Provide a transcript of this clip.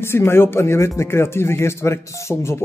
Iets in mij op en je weet, een creatieve geest werkt soms op